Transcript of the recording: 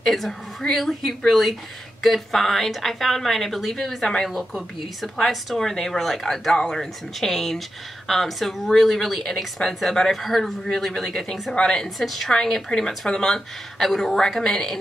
It's a really, really good find. I found mine, I believe it was at my local beauty supply store, and they were like $1 and some change. So really, really inexpensive, but I've heard really, really good things about it. And since trying it pretty much for the month, I would recommend.